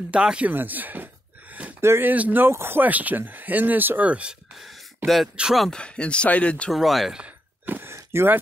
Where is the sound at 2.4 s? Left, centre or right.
Right.